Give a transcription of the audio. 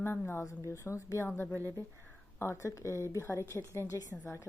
Lazım diyorsunuz. Bir anda böyle bir artık bir hareketleneceksiniz arkadaşlar.